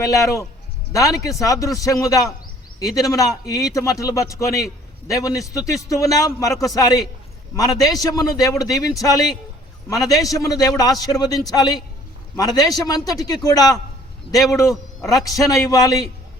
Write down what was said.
వెళ్ళారు. దానికి సాదృశ్యముగా ఈ దినమున ఈ ఈత మట్టలు పట్టుకొని దేవుణ్ణి స్తుతిస్తూ ఉన్నాం. మరొకసారి మన దేశమును దేవుడు దీవించాలి, మన దేశమును దేవుడు ఆశీర్వదించాలి, మన దేశమంతటికి కూడా దేవుడు రక్షణ ఇవ్వాలి.